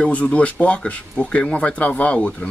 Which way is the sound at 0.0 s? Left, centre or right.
Centre.